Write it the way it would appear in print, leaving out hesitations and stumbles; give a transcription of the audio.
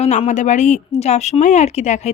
আমাদের বাড়ি যাওয়ার সময় আর কি দেখাই।